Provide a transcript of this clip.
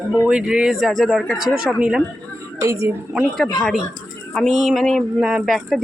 বউয়ের ড্রেস যা যা দরকার ছিল সব নিলাম। এই যে অনেকটা ভারী, আমি মানে ব্যাগটা।